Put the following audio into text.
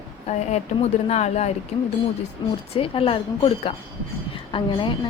ഏറ്റവും മുതിർന്ന ആളായിരിക്കും ഇത് മുറിച്ച് എല്ലാവർക്കും കൊടുക്കുക. അങ്ങനെ.